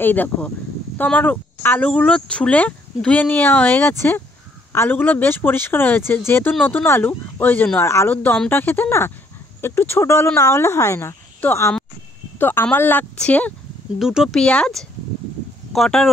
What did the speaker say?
এই দেখো, তো আমার আলুগুলো ছুলে ধুয়ে নেওয়া হয়ে গেছে। আলুগুলো বেশ পরিষ্কার হয়েছে, যেহেতু নতুন আলু ওই জন্য। আর আলুর দমটা খেতে না একটু ছোটো আলু না হলে হয় না। তো আমার লাগছে দুটো পেঁয়াজ, কটা।